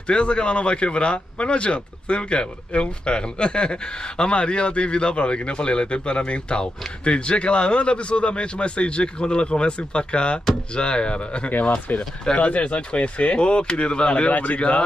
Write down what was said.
Certeza que ela não vai quebrar, mas não adianta, sempre quebra. É um inferno. A Maria, ela tem vida própria, que nem eu falei, ela é temperamental. Tem dia que ela anda absurdamente, mas tem dia que quando ela começa a empacar, já era. Que é massa, filho. Prazerzão te conhecer. Ô, querido, valeu, Cara, gratidão. Obrigado.